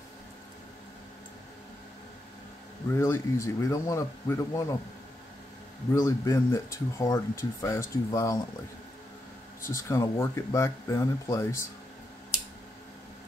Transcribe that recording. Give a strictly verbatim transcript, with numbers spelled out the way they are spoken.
Really easy. We don't wanna, we don't wanna really bend it too hard and too fast, too violently. Just kinda work it back down in place.